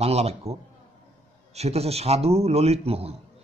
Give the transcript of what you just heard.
বাংলা বাক্য, সেটা হচ্ছে সাধু ললিতমোহন।